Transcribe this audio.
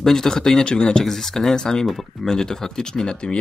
Będzie trochę to inaczej wyglądać jak ze Skylandsami, bo będzie to faktycznie na tym